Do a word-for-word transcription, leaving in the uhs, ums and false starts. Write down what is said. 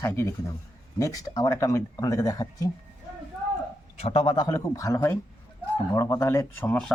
সাইডে রেখে দেবো। নেক্সট আবার একটা আমি আপনাদেরকে দেখাচ্ছি। ছোটো পাতা হলে খুব ভালো হয়, বড় পাতা হলে সমস্যা।